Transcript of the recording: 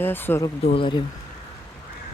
40 доларів.